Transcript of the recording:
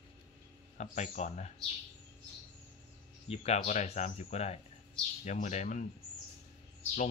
ครับไปก่อนนะ 29 ก็ได้ 30 ก็ได้ เดี๋ยวมื้อใดมัน